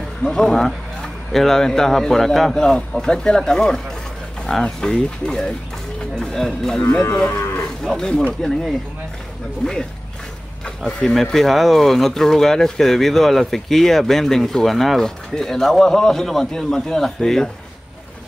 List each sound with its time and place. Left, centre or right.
0.2 s a man's voice: centre
7.0 s moo: left
7.8 s a man's voice: centre
9.6 s a man's voice: centre
10.9 s speech: centre